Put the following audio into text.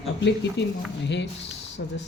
आपले किती हे सदस्य?